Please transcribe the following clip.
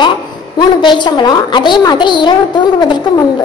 3 பேரிச்சம்பழம். அதே மாதிரி இரவு தூங்குவதற்கு முன்பு.